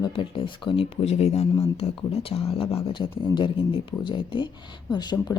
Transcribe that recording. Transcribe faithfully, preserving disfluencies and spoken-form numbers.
పెట్టేసుకొని పూజ విధానం అంతా కూడా చాలా బాగా జరిగింది పూజ అయితే. వర్షం కూడా.